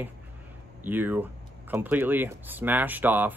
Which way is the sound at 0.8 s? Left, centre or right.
Centre.